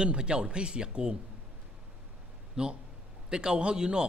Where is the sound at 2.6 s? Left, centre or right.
Right.